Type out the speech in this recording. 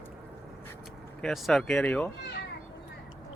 કેસર કેરી હો.